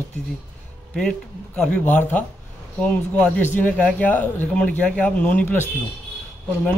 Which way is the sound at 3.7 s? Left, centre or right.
Left.